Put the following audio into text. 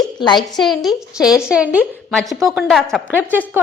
Like చేయండి, share చేయండి, మర్చిపోకుండా సబ్స్క్రైబ్ చేసుకోండి.